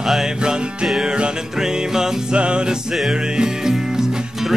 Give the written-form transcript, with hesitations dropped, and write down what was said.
High frontier running 3 months out of series.